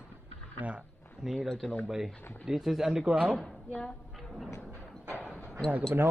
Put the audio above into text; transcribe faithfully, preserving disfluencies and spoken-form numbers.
อ่ะนี่เราจะลงไป This is underground. Yeah. เนี่ยก็เป็นห้อง